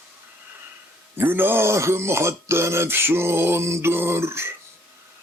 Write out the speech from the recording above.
Günahım hadden efsundur.